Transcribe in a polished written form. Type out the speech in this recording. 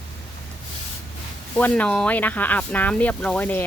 อ้วนน้อยนะคะ อาบน้ำเรียบร้อยแล้